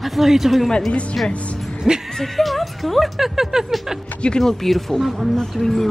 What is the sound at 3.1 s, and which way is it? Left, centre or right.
Speech, centre.